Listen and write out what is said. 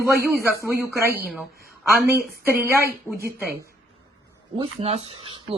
Воюй за свою країну, а не стріляй у дітей. Ось наш шкло.